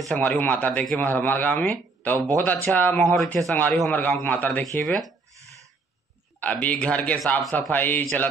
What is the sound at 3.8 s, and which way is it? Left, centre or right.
Speech, centre.